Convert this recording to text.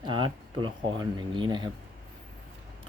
art ตัวละครอย่างนี้นะครับ